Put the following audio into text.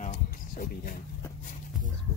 Now, so beat in.